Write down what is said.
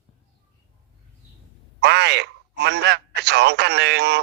ไม่ มันได้2 กับ 1